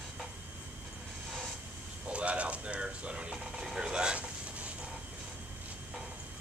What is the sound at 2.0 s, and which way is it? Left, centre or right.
Mechanisms, right.